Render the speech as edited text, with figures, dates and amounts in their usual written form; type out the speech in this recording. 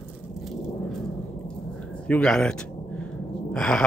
You got it.